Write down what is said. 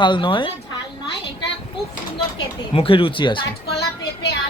ঝাল নয়, ঝাল নয়, এটা খুব সুন্দর খেতে, মুখে রুচি আসে। কাঁচকলা, পেঁপে, আলু।